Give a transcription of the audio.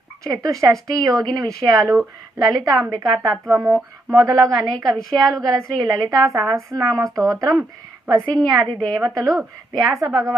చతుషష్ఠి యోగిని విషయాలు, లలితాంబిక తత్వము మొదలగు అనేక విషయాలు గల శ్రీ లలితా సహస్రనామ స్తోత్రం వశిన్యాది దేవతలు వ్యాస.